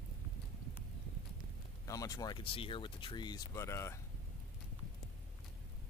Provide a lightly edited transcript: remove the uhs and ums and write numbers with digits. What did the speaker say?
Not much more I can see here with the trees, but.